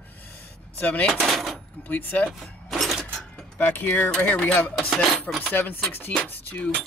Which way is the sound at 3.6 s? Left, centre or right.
Left.